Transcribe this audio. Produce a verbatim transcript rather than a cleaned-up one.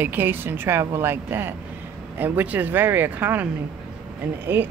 Vacation travel like that, and which is very economy and.